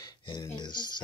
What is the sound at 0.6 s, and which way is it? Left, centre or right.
Speech, left.